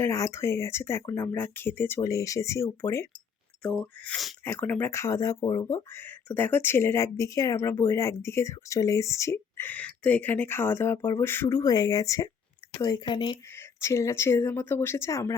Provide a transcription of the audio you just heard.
রাত হয়ে গেছে, তো এখন আমরা খেতে চলে এসেছি উপরে। তো এখন আমরা খাওয়া দাওয়া করব। তো দেখো ছেলেরা একদিকে আর আমরা বউয়েরা একদিকে চলে এসেছি। তো এখানে খাওয়া দাওয়া পর্ব শুরু হয়ে গেছে। তো এখানে ছেলেরা ছেলেদের মতো বসেছে, আমরা।